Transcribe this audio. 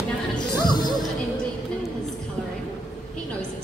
Now he's and deep in his colouring. He knows.